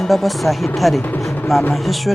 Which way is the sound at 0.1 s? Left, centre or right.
Centre.